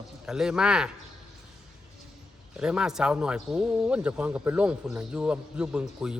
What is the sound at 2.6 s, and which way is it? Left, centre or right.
A man's voice, centre.